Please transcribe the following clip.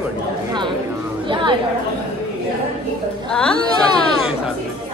हाँ, यहाँ।